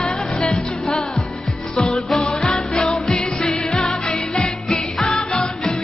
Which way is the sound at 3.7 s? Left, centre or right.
Centre.